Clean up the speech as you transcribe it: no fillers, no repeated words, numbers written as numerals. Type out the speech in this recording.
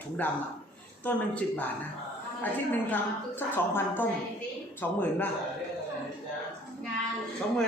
ถุงดำอ่ะต้นหนึ่ง10 บาทนะอาทิตย์หนึ่งทำสัก2,000 ต้น20,000ป่ะ งาน 20,000